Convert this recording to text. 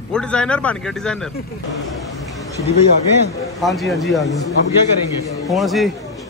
वो डिजाइनर बन गया, डिजाइनर। चिली भाई आ गए हैं? हाँ जी, हाँ जी, आ गए। अब क्या करेंगे? ਹੁਣ ਅਸੀਂ।